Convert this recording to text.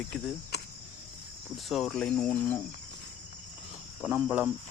விற்குது. புதுசாக ஒரு லைன் ஊனணும். பனம்பழம்.